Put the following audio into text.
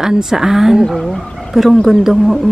Saan. Oo. Pero ang ganda nga.